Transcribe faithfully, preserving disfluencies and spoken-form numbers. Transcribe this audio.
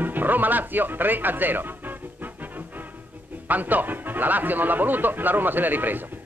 Roma-Lazio tre a zero. Pantò, la Lazio non l'ha voluto, la Roma se l'è ripreso.